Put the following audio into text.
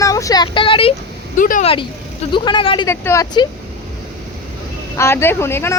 অবশ্য একটা গাড়ি, দুটো গাড়ি, তো দুখানা গাড়ি দেখতে পাচ্ছি। আর দেখুন এখানে।